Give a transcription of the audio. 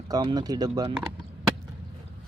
કામ નથી ડબ્બાનું.